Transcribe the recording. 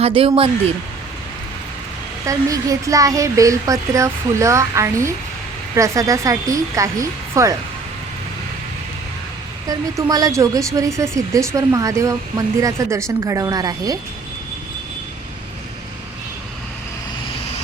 महादेव मंदिर. तर मी घेतलं आहे बेलपत्र, फुलं आणि प्रसादासाठी काही फळं. तर मी तुम्हाला जोगेश्वरीचं सिद्धेश्वर महादेव मंदिराचं दर्शन घडवणार आहे.